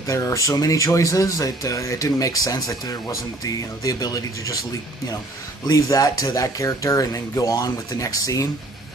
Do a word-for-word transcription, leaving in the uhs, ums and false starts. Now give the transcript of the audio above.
There are so many choices. It, uh, it didn't make sense that there wasn't the, you know, the ability to just leave, you know, leave that to that character and then go on with the next scene.